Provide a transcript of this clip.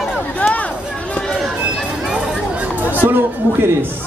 Solo mujeres.